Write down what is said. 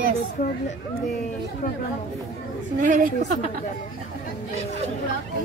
The program of Chris Mugalu and the